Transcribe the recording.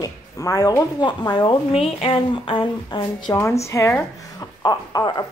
My old me and John's hair are.